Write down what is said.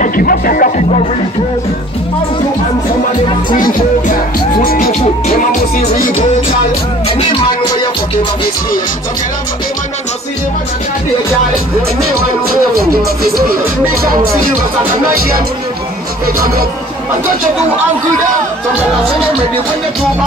Give a fuck up, go real folk. Hand to hand, some of them a queen folk. Foot to foot, them a must see real vocal. Any man where you fuck him a be slave. So girl a fuck him and I no see him another day, girl. Any man where you fuck him a be slave. Me got serious and I'm not yet. They come up and touch your two ankle them. Some girl a say them ready when they two.